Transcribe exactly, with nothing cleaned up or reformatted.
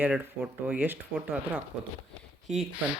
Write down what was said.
ಎರಡು ಫೋಟೋ, ಎಷ್ಟು ಫೋಟೋ ಆದರೂ ಹಾಕ್ಬೋದು. ಹೀಗೆ ಬಂತು.